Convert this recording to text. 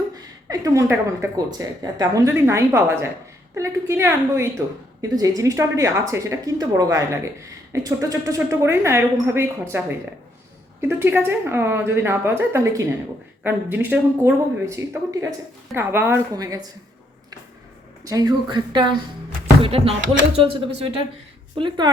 একটু মনটা কেমন একটা করছে আর কি। আর তেমন যদি নাই পাওয়া যায় তাহলে একটু কিনে আনবো এই তো। কিন্তু যে জিনিসটা অলরেডি আছে সেটা কিনতে বড় গায়ে লাগে। এই ছোট্ট ছোট্ট ছোট্ট করেই না এরকমভাবেই খরচা হয়ে যায়। কিন্তু ঠিক আছে, যদি না পাওয়া যায় তাহলে কিনে নেবো, কারণ জিনিসটা যখন করবো ভেবেছি তখন ঠিক আছে। এটা আবার কমে গেছে। যাই হোক, একটা সোয়েটার না পরলেও চলছে, তবে সোয়েটার পরলে একটু।